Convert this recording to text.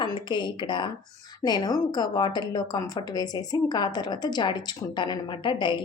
అందుకే ఇక్కడ నేను ఇంకా వాటర్లో కంఫర్ట్ వేసేసి ఇంకా ఆ తర్వాత జాడించుకుంటానమాట డైలీ.